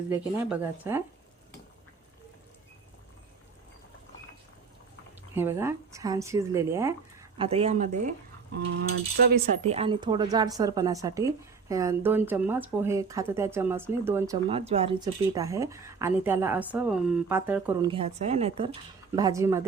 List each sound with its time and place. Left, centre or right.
0.1 s speech: centre
5.3 s speech: centre
7.3 s speech: right
8.5 s mechanisms: right
9.6 s speech: right
14.5 s speech: right; by 17.9 s centre
17.9 s speech: right